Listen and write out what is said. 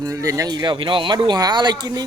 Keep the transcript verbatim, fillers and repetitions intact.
เล่นยังอีกแล้วพี่น้องมาดูหาอะไรกินดี